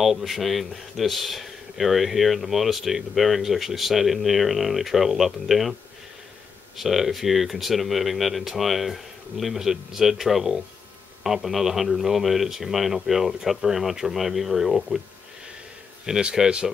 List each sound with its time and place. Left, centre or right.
0.0 s speech: centre
6.8 s speech: centre
16.1 s speech: centre